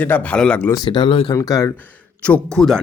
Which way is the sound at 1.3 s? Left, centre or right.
Left.